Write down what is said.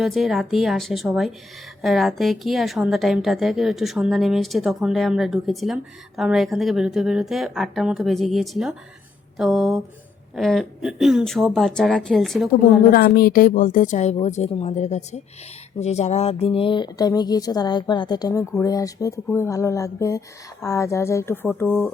যে রাতেই আসে সবাই, রাতে কি আর সন্ধ্যা টাইমটাতে আর কি, একটু সন্ধ্যা নেমে এসছে তখনটাই আমরা ঢুকেছিলাম। তো আমরা এখান থেকে বেরোতে বেরোতে 8টার মতো বেজে গিয়েছিল। তো সব বাচ্চারা খেলছিল। তো বন্ধুরা, আমি এটাই বলতে চাইবো যে তোমাদের কাছে, যে যারা দিনের টাইমে গিয়েছো তারা একবার রাতের টাইমে ঘুরে আসবে, তো খুবই ভালো লাগবে। আর যারা যারা একটু ফটো